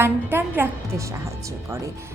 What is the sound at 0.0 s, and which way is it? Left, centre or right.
Speech, right.